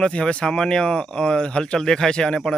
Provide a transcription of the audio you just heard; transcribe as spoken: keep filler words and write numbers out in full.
નથી. હવે સામાન્ય અ, હલચલ દેખાય છે અને પણ.